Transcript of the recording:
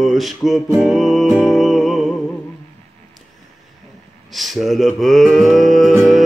Σκοπό. Σ'